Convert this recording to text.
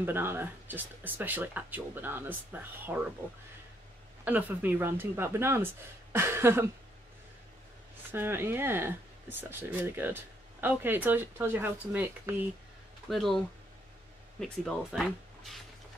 Banana, just especially actual bananas, they're horrible. Enough of me ranting about bananas. So yeah, this is actually really good. Okay, it tells you how to make the little mixy bowl thing.